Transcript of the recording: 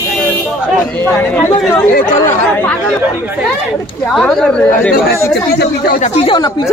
क्या कर रहे हैं? पीछे पीछे पीछे पीछे ना पीछे।